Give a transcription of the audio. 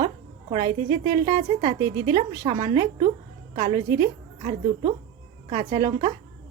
কড়াইতে যে তেলটা আছে তাতে দিয়ে দিলাম সামান্য একটু কালো জিরে আর দুটো কাঁচা লঙ্কা।